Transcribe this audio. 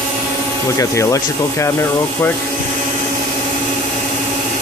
Look at the electrical cabinet real quick.